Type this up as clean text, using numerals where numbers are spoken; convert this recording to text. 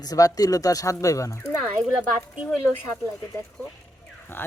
বাড়তি হলে তো আর স্বাদ পাইবা না। না, এগুলা বাড়তি হইলেও স্বাদ লাগে দেখো।